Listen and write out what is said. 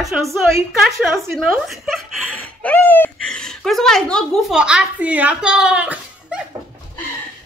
So he catch us, you know. Hey, Christopher is not good for acting at all.